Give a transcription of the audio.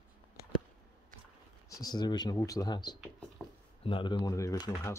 So this is the original wall to the house, and that would have been one of the original house.